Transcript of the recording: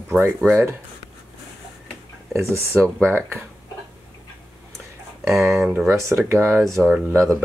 Bright red is a silkback, and the rest of the guys are leatherback.